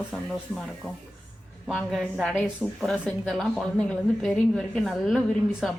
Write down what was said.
சந்தோஷமாக இருக்கும். வாங்க, இந்த அடையை சூப்பராக செஞ்சதெல்லாம் குழந்தைங்கலேருந்து பெரியவங்க வரைக்கும் நல்லா விரும்பி சாப்பிடுவாங்க.